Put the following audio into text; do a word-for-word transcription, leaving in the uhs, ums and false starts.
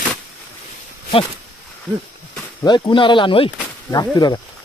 ल है, कुनाएर लानु है घाँसतिर।